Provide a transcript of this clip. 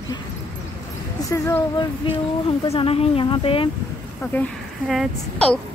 This is overview. हमको जाना है यहाँ पे। Okay, let's go.